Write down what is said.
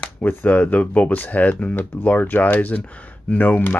with the bulbous head and the large eyes and no mouth.